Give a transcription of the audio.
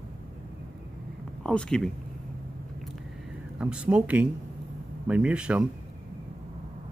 Housekeeping. I'm smoking my meerschaum.